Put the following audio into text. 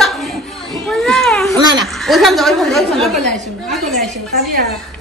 না না, ওইখান যাও, ওইখান যাও, ওইখান যাও। চলে আসো, চলে আসো তাবিয়া।